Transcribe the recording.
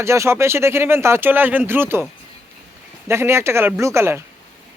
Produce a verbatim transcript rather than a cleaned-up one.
যারা শপে এসে দেখে নেবেন, তারা চলে আসবেন দ্রুত। দেখেন, এই একটা colour, blue colour.